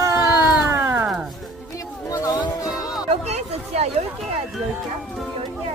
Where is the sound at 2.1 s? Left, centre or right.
Left.